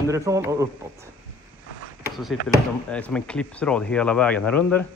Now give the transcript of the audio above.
Underifrån och uppåt. Så sitter det liksom som en klipsrad hela vägen här under.